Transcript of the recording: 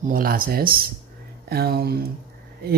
Molasses.